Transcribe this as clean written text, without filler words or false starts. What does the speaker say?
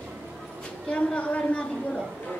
Camera अगाडि माथि बोल।